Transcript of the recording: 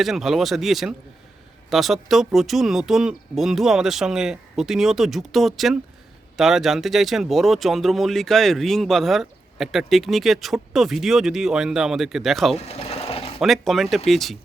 ভালোবাসা দিয়েছেন, তা সত্ত্বেও প্রচুর নতুন বন্ধু আমাদের সঙ্গে প্রতিনিয়ত যুক্ত হচ্ছেন। তারা জানতে চাইছেন বড় চন্দ্রমল্লিকায় রিং বাঁধার একটা টেকনিকের ছোট্ট ভিডিও যদি অয়নদা আমাদেরকে দেখাও। অনেক কমেন্টে পেয়েছি।